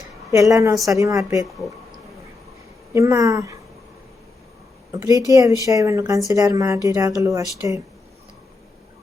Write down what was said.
ಎಲ್ಲನೂ ಸರಿ ಮಾಡಬೇಕು. ನಿಮ್ಮ ಪ್ರೀತಿಯ ವಿಷಯವನ್ನು ಕನ್ಸಿಡರ್ ಮಾಡಿದಾಗಲೂ ಅಷ್ಟೇ.